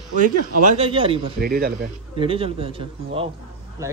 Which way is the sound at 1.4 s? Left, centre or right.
Right.